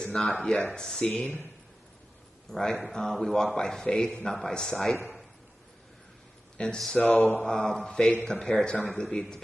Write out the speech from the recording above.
Not yet seen, right? We walk by faith, not by sight. And so faith compared to something to be